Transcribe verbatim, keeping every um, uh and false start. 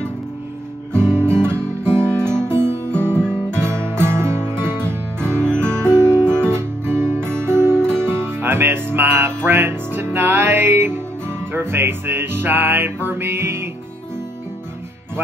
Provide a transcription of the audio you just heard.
I miss my friends tonight. Their faces shine for me.